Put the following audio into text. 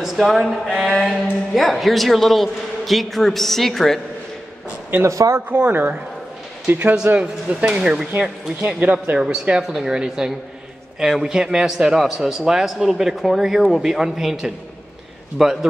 It's done, and yeah, here's your little Geek Group secret. In the far corner, because of the thing here, we can't get up there with scaffolding or anything, and we can't mask that off. So this last little bit of corner here will be unpainted. But the